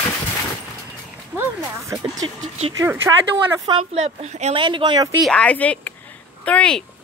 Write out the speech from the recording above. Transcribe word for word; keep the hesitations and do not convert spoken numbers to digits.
Move now. Try doing a front flip and landing on your feet, Isaac. Three.